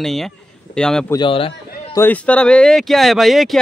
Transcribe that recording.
नहीं है, यहाँ में पूजा हो रहा है। तो इस तरफ ये क्या है भाई, ये क्या?